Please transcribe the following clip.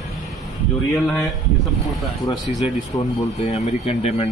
जो रियल है ये सब पूरा सीजेड स्टोन बोलते हैं, अमेरिकन डायमंड।